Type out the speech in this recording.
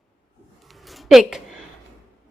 Take.